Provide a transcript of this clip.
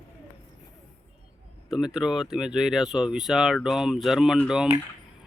તો મિત્રો, તમે જોઈ રહ્યા છો વિશાળ dome, German dome.